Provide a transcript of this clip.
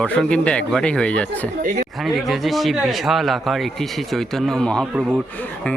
দর্শন কিন্তু একবারেই হয়ে যাচ্ছে। এখানে দেখতে পাচ্ছি সেই বিশাল আকার একটি শ্রী চৈতন্য মহাপ্রভুর।